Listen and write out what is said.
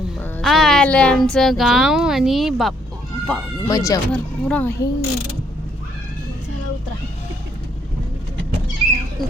आलं आमचं गाव आणि बाप मजा. भरपूर आहे. चला उतरा.